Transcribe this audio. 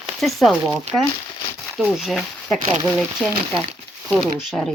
Це салока, теж така величенька, хороша риба.